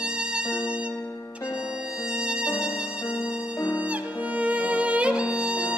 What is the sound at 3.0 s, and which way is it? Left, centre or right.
Violin, left.